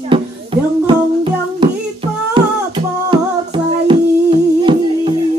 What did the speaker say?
两风两雨步步在。